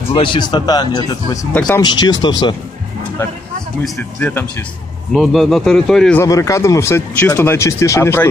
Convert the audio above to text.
Была чистота, не этот весь Так там ж чисто все. Так, в смысле, где там чисто? Ну, на території за барикадами все чисто, найчистіше, ніж тут.